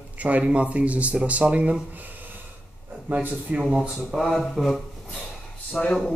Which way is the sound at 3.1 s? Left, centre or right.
Right.